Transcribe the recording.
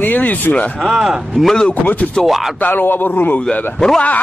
Niyadiisuna madow kuma jirto, waa caddaanoo waaba rumowdaaba. War waxaa.